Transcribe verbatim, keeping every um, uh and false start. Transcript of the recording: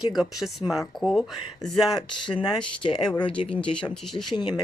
Przysmaku za trzynaście euro dziewięćdziesiąt, jeśli się nie mylę.